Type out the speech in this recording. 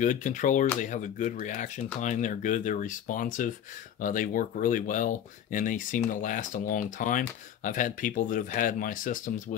Good controllers. They have a good reaction time. They're good. They're responsive. They work really well, and they seem to last a long time. I've had people that have had my systems with